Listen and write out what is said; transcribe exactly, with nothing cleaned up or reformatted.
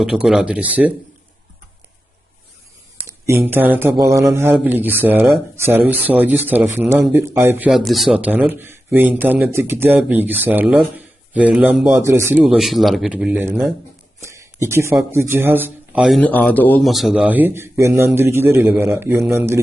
Protokol adresi. İnternete bağlanan her bilgisayara servis sağlayıcısı tarafından bir I P adresi atanır ve internetteki diğer bilgisayarlar verilen bu adres ile ulaşırlar birbirlerine. İki farklı cihaz aynı ağda olmasa dahi yönlendiriciler ile beraber yönlendirici.